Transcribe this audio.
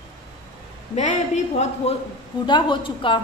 मैं अभी बहुत बूढ़ा हो चुका।